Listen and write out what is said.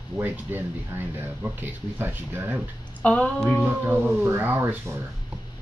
Wedged in behind a bookcase. We thought she got out. Oh. We looked all over for hours for her.